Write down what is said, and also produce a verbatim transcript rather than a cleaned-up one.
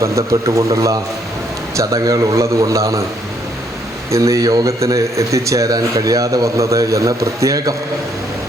ബന്ധപ്പെട്ടുകൊണ്ടുള്ള ചടങ്ങുകൾ ഉള്ളതുകൊണ്ടാണ് ഇന്ന് ഈ യോഗത്തിന് എത്തിച്ചേരാൻ കഴിയാതെ വന്നത് എന്ന് പ്രത്യേകം.